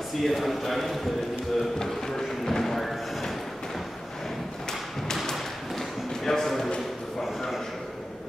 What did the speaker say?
C. Anjani, he's a Persian art. He also has the Fontana show.